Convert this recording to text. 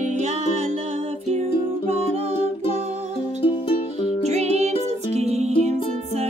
I love you right out loud. Dreams and schemes and